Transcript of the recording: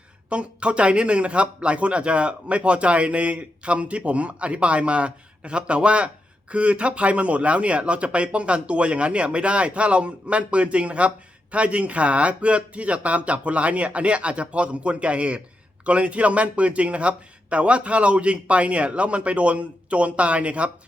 ต้องเข้าใจนิดนึงนะครับ หลายคนอาจจะไม่พอใจในคำที่ผมอธิบายมานะครับ แต่ว่าคือถ้าภัยมันหมดแล้วเนี่ยเราจะไปป้องกันตัวอย่างนั้นเนี่ยไม่ได้ ถ้าเราแม่นปืนจริงนะครับ ถ้ายิงขาเพื่อที่จะตามจับคนร้ายเนี่ย อันเนี้ยอาจจะพอสมควรแก่เหตุ กรณีที่เราแม่นปืนจริงนะครับ แต่ว่าถ้าเรายิงไปเนี่ยแล้วมันไปโดนโจรตายเนี่ยครับ